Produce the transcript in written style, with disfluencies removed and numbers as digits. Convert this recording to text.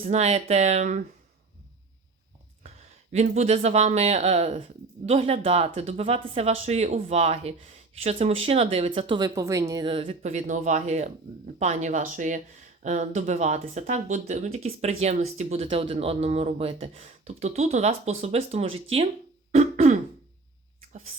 Знаєте, він буде за вами доглядати, добиватися вашої уваги. Якщо це мужчина дивиться, то ви повинні, відповідно, уваги пані вашої добиватися. Так, буде, якісь приємності будете один одному робити. Тобто тут у вас по особистому житті.